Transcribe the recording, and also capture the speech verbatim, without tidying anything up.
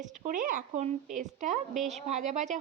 Paste করে এখন পেস্টটা বেশ ভাজা ভাজা।